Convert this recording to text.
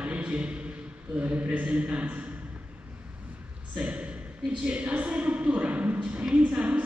Alege reprezentanții săi. Deci asta e ruptura. În privința.